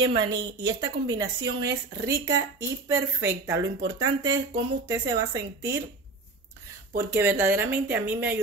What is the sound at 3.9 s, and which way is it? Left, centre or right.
Speech, right.